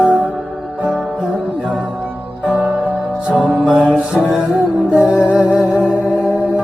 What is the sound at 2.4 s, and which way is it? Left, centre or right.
Music, centre.